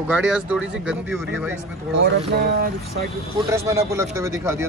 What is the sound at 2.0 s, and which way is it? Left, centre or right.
Speech, right.